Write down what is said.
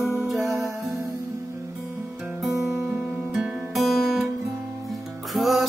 Dry. Cross.